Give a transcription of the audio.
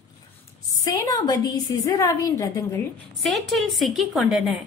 சேனாபதி சிசெராவின் ரதங்கள் சேற்றில் சிக்கிக் கொண்டன.